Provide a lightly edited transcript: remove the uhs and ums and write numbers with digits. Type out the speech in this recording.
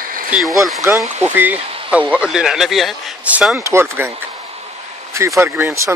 في وولفغانج وفي أو اللي نحن فيها سانت وولفغانج. في فرق بين سانت.